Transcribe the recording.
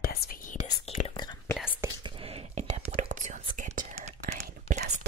Dass für jedes Kilogramm Plastik in der Produktionskette ein Plastik.